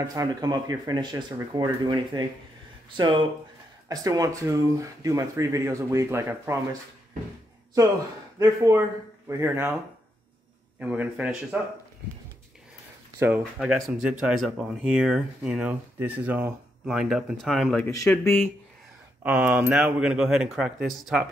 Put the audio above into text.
Have time to come up here, finish this, or record, or do anything. So I still want to do my 3 videos a week like I promised. So therefore, we're here now and we're gonna finish this up. So I got some zip ties up on here. You know, this is all lined up in time like it should be. Now we're gonna go ahead and crack this top.